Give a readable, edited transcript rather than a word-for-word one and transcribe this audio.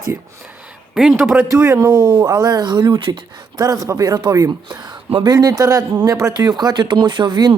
Він то працює, ну, але глючить. Зараз розповім. Мобільний інтернет не працює в хаті, тому що він.